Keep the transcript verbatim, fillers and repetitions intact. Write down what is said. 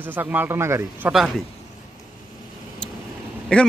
চাওক, মালটানা গাড়ী, ছটা হাতী। এইখন।